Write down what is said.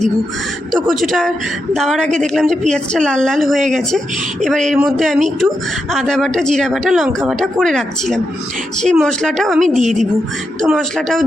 দিব। তো কচুটা দেওয়ার আগে দেখলাম যে পেঁয়াজটা লাল লাল হয়ে গেছে। এবার এর মধ্যে আমি একটু আদা বাটা, জিরা বাটা, লঙ্কা বাটা করে রাখছিলাম, সেই মশলাটাও আমি দিয়ে দিব। তো মশলাটাও।